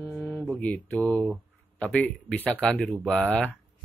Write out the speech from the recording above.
Begitu. Tapi bisa kan dirubah?